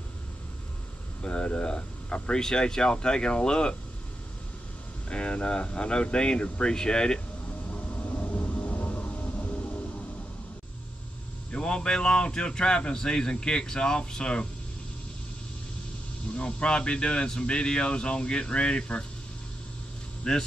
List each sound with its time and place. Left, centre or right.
1.2 s a man's voice: left
5.1 s a man's voice: left
7.7 s vehicle: left
8.5 s music: left
11.5 s a man's voice: left
16.3 s a man's voice: left
20.2 s a man's voice: left